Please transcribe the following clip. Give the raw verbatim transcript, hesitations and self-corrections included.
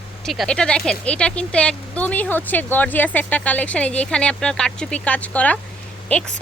ঠিক আছে, এটা দেখেন, এটা কিন্তু একদমই হচ্ছে গর্জিয়াস একটা কালেকশন। এই যে এখানে আপনার কারচুপি কাজ করা, এক্স।